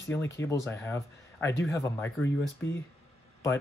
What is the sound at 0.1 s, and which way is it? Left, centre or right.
A man's voice, centre.